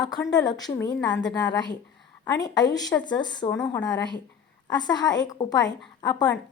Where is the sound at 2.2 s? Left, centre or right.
Centre.